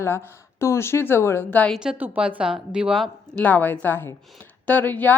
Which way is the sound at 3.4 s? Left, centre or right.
Left.